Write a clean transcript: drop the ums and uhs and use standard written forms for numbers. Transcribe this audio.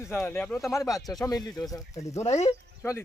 લેબડો તમારી વાત છે, શું મેં લીધો છે? એ લીધો નહીં. શું લીધો?